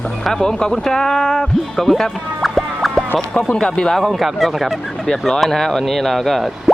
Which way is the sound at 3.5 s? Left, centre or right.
Left.